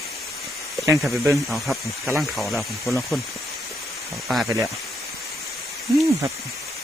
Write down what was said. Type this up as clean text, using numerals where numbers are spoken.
แจ้งถ้าไปเบิ้งเอาครับกำลังเขาแล้วคนละคน เขาป่าไปแล้ว ครับ